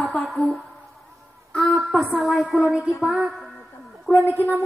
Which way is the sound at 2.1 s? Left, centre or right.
Centre.